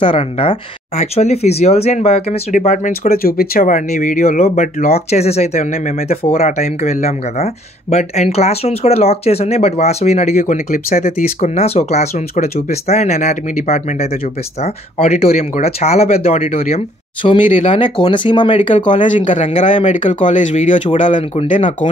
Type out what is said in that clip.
చేస్తారంట. Actually physiology and biochemistry departments కూడా చూపించేవాడిని వీడియోలో, బట్ లాక్ చేసేసి అయితే ఉన్నాయి. మేమైతే 4 ఆ టైంకి వెళ్ళాం కదా. But and class rooms కూడా లాక్ చేసి ఉన్నాయి. బట్ వాసవిని అడిగి కొన్ని క్లిప్స్ అయితే తీసుకున్నా. So class rooms కూడా చూపిస్తా and anatomy department అయితే చూపిస్తా. ఆడిటోరియం కూడా చాలా పెద్ద ఆడిటోరియం. సో మీరు ఇలానే కోనసీమ మెడికల్ కాలేజ్ ఇంకా రంగరాయ medical college video చూడాలనుకుంటే నా